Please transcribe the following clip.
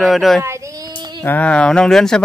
ໂດຍ ສະບາຍດີ. ອ້າວ ນ້ອງເດືອນສະບ